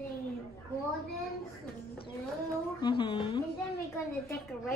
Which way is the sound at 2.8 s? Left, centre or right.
Centre.